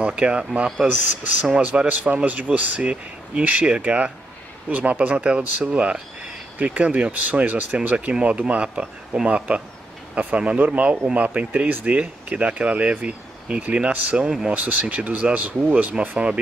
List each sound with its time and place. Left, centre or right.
0.0 s speech: right
0.8 s speech: right